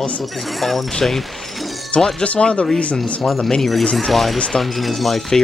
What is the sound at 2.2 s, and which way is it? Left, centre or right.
Speech, left.